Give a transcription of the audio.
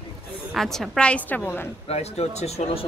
আচ্ছা, প্রাইসটা বলেন। প্রাইসটা হচ্ছে 1600।